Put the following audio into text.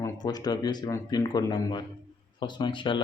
এবং post office এবং pin code number সবসময় খেয়াল।